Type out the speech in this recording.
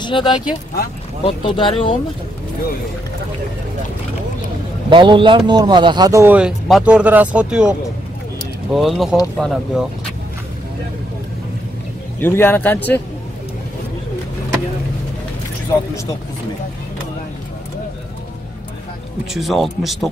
Mashinada aka? Katta удар yo'qmi? Yo'q. Ballonlar normada, ходовой, motorda расход yo'q. Bo'ldi, xo'p, mana bu yoq. Yurgani qancha? 369 ming. 369.